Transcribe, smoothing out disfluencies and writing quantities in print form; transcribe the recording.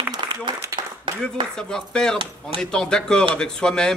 Mieux vaut savoir perdre en étant d'accord avec soi-même.